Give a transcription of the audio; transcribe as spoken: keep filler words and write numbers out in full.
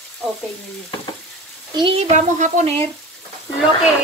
Ok, mi vida. Y vamos a poner lo que